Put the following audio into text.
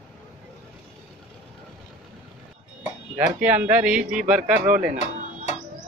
घर के अंदर ही जी भरकर रो लेना।